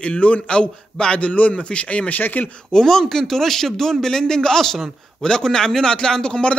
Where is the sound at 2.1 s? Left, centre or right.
Left.